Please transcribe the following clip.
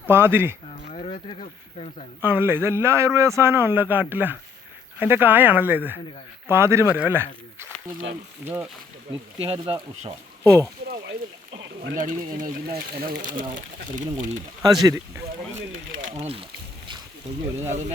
പാതിരി ആണല്ലേ? ഇതെല്ലാം ആയുർവേദ സാധനമാണല്ലോ കാട്ടിലെ. അതിന്റെ കായാണല്ലേ ഇത്? പാതിരി മരം അല്ലേ? ഇത് നിത്യഹരിത വൃക്ഷമാണ്. ഓ. ഇതിന്റെ അടിയിൽ ഇതിന്റെ ഇല ഒരിക്കലും കൊഴിയില്ല. അത് ശരി. ഉണങ്ങില്ല, കൊഴിഞ്ഞു വരും. അതിന്റെ.